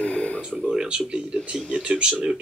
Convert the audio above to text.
Inlånat från början så blir det 10 000.